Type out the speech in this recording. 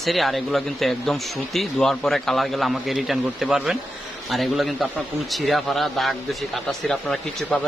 আর এগুলো কিন্তু একদম সুতি, ধোয়ার পরে কালার গেলে আমাকে রিটার্ন করতে পারবেন। আর এগুলো কিন্তু আপনার কোনো ছিঁড়া ফাড়া, দাগ দোষী, কাটা ছিঁড়া আপনারা কিছু পাবেন।